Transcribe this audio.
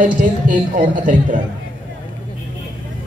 गेंद, एक और अतिरिक्त रन।